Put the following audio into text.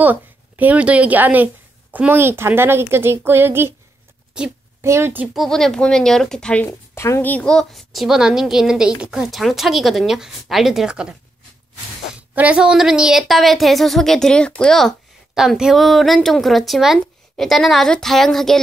배율도 여기 안에 구멍이 단단하게 껴져 있고 여기 배율 뒷부분에 보면 이렇게 당기고 집어넣는 게 있는데 이게 그 장착이거든요. 알려드렸거든. 그래서 오늘은 이 애답에 대해서 소개해드렸고요. 일단 배율은 좀 그렇지만 일단은 아주 다양하게.